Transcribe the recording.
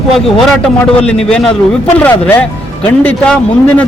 ಹೋರಾಟ ಮಾಡುವಲ್ಲಿ ನೀವೇನಾದರೂ ವಿಫಲರಾದರೆ ಖಂಡಿತ ಮುಂದಿನ.